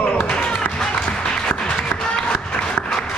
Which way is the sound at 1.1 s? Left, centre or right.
Left.